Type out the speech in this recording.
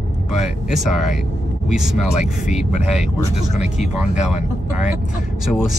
But it's all right. We smell like feet, but hey, we're just gonna keep on going, all right? So we'll